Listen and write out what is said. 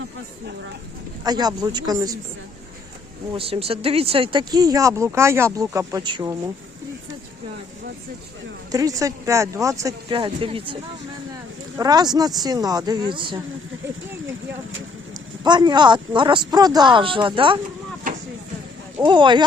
По 40. А яблучка не 80. 80. Дивіться, і такі яблука, а яблука по чому? 35, 25. 35, 25, дивіться. Вона в мене Разна ціна, дивіться. Понятно, розпродажа, да? Хурма по 65. Ой,